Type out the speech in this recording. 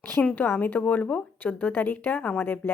কিন্তু আমি তো বলবো 14 তারিখটা আমাদের।